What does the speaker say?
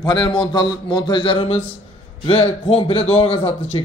Panel montajlarımız ve komple doğalgaz hattı çekimi.